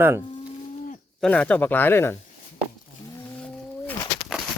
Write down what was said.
นั่น ต้นหนาเจ้าบักหลายเลยนั่น โอ้ย